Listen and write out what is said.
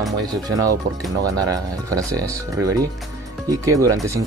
Muy decepcionado porque no ganara el francés Ribéry y que durante 5